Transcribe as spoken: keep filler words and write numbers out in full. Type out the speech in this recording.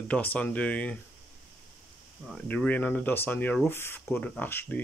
The dust on the, uh, the rain and the dust on your roof could actually.